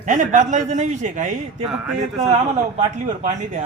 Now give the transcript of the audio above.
नाही नाही, बदलायचं नाही विषय काही ते. फक्त एक आम्हाला बाटलीवर पाणी द्या.